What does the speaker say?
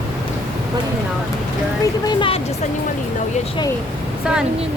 Malinaw. Pwede ba yung ma-adjustan yung malinaw? Yan siya eh. Saan? Meron yan.